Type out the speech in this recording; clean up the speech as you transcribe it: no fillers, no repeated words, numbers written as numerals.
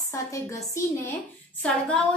સાથે ઘસીને સળગાવો.